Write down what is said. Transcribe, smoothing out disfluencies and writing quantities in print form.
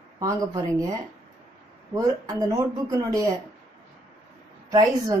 வாங்க போகிறீங்க. அந்த நோட் புக்கினுடைய ப்ரைஸ்.